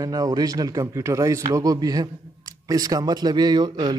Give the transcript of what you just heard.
ना original computerise लोगो भी है। इसका मतलब ये।